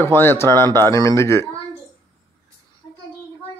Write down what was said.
Phone చేస్తున్నాడంట నీ మీదకి.